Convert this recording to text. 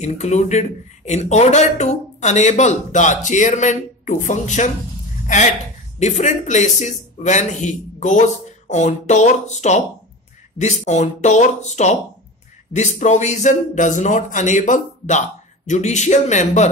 Included in order to enable the chairman to function at different places when he goes on tour. Stop. This on tour. Stop. This provision does not enable the judicial member.